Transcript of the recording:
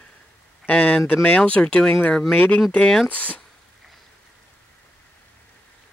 And the males are doing their mating dance.